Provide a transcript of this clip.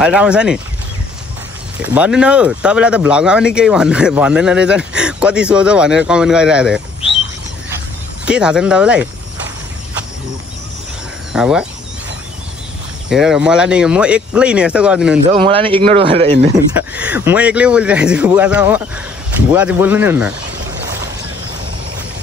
अहिले राम्रो छ नि? भन्नु न हौ, तपाईँलाई त भ्लगमा पनि केही भन्दैन रहेछ, कति सोझो भनेर कमेन्ट गरिरहेको थियो। के थाहा छ नि तपाईँलाई? अब हेर मलाई नि, म एक्लै हिँडे जस्तो गरिदिनुहुन्छ हौ, मलाई नि इग्नोर गरेर हिँड्नुहुन्छ। म एक्लै बोलिरहेको छु बुवासँग, बुवा चाहिँ बोल्नु नै हुन्न।